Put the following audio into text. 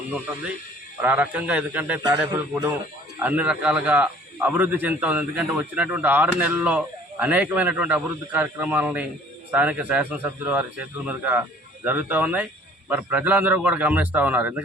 ముందుంటుంది. మరి ఆ రకంగా ఎందుకంటే తాడేపల్లిగూడెం అన్ని రకాలుగా అభివృద్ధి చెందుతూ ఉంది. ఎందుకంటే వచ్చినటువంటి 6 నెలల్లో అనేకమైనటువంటి అభివృద్ధి కార్యక్రమాలని స్థానిక శాసనసభ్యుల వారి చేతుల మీదుగా జరుగుతూ ఉన్నాయి. మరి ప్రజలందరూ కూడా గమనిస్తూ ఉన్నారు.